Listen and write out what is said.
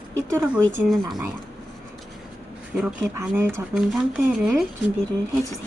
삐뚤어 보이지는 않아요. 이렇게 반을 접은 상태를 준비를 해주세요.